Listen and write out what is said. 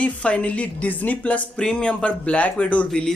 Finally Disney plus premium पर black window release.